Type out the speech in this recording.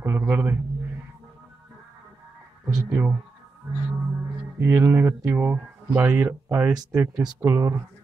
Color verde positivo, y el negativo va a ir a este que es color.